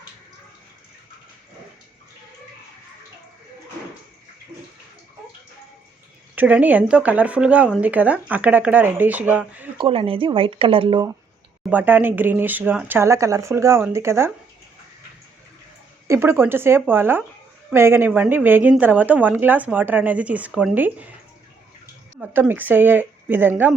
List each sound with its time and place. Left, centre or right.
6.3 s speech: centre
9.7 s speech: right
11.7 s speech: centre
16.0 s speech: centre
22.2 s speech: centre